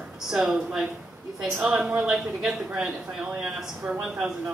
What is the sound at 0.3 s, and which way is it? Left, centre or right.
A man's voice, centre.